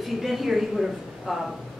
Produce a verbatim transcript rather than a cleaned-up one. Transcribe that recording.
If he'd been here, he would have uh,